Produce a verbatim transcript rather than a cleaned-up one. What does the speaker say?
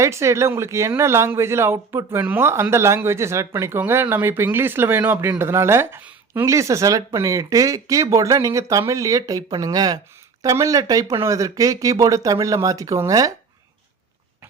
Right சைடில் உங்களுக்கு என்ன லாங்குவேஜில் அவுட்புட் வேணுமோ அந்த லாங்குவேஜை செலக்ட் பண்ணிக்கோங்க. நம்ம இப்போ இங்கிலீஷில் வேணும் அப்படின்றதுனால இங்கிலீஷை செலக்ட் பண்ணிவிட்டு கீபோர்டில் நீங்கள் தமிழ்லேயே டைப் பண்ணுங்கள். தமிழில் டைப் பண்ணுவதற்கு கீபோர்டு தமிழில் மாற்றிக்கோங்க.